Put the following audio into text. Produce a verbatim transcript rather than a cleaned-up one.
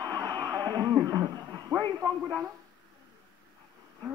Where are you from, Gordana?